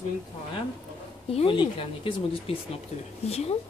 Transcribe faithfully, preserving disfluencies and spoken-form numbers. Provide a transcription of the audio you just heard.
Vil du ta en? Ja. Og liker jeg den ikke, så må du spise den opp, du. Ja.